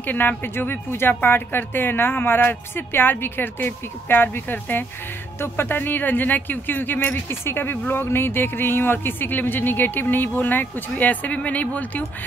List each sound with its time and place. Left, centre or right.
0.0 s speech: left